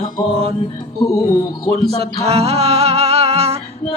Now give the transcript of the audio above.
กรผู้คนศรัทธา